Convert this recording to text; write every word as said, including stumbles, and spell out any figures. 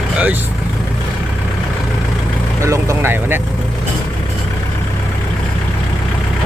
เอ้ย ไปลงตรงไหนวะเนี่ย